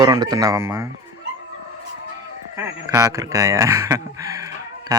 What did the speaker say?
వండుతున్నావమ్మా? కాకరకాయ.